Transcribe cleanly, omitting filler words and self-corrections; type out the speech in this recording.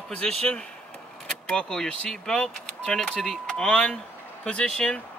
Position, buckle your seat belt, turn it to the on position.